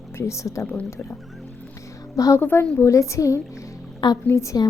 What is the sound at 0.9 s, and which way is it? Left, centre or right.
Speech, left.